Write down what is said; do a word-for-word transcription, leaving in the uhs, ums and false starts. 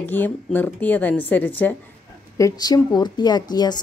നിർത്തിയതനുസരിച്ച് ലക്ഷ്യം പൂർത്തിയാക്കിയ.